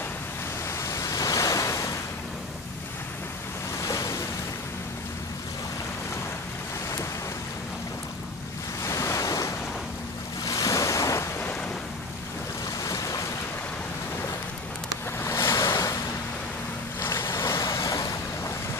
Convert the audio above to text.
(no speech)